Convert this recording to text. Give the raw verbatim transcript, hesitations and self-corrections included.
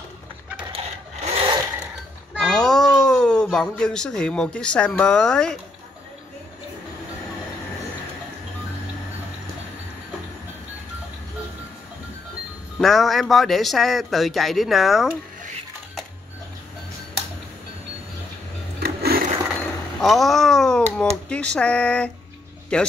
Ồ, bỗng dưng xuất hiện một chiếc xe mới. Nào em boy để xe tự chạy đi nào. Ồ, một chiếc xe chở.